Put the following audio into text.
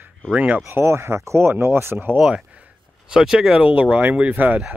Ring up high, quite nice and high. So check out all the rain we've had.